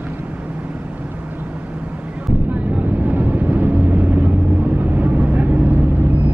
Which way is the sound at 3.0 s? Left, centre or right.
Right.